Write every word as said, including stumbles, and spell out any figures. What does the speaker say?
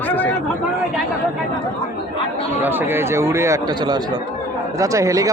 আসতেছে। দর্শক, এই যে উড়ে একটা চলে আসলো। চাচা, হেলিকপ্টার।